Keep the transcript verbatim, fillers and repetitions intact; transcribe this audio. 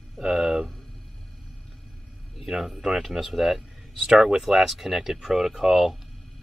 Uh, you know, don't have to mess with that. Start with last connected protocol.